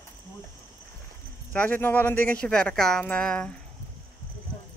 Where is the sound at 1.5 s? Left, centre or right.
Centre.